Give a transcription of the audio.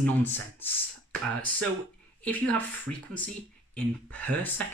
Nonsense. So if you have frequency in per second,